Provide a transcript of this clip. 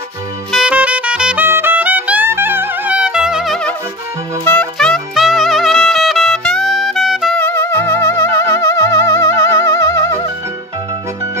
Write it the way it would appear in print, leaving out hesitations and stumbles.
(no speech)